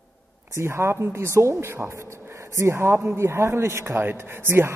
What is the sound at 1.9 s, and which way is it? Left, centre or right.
Speech, right.